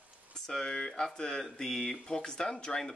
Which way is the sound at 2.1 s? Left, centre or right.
Centre.